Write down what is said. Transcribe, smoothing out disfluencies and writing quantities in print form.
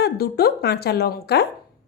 দুটো কাঁচা লঙ্কা।